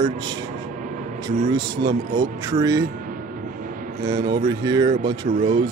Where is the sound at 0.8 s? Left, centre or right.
Right.